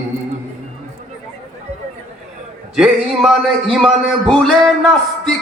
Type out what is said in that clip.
যে ইমান ইমান ভুলে নাস্তিক।